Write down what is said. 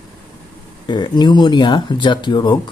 Pneumonia জাতীয় রোগ।